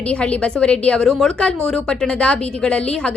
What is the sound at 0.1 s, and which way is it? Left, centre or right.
Speech, centre.